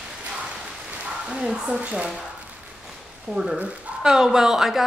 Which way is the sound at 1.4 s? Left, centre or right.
Centre.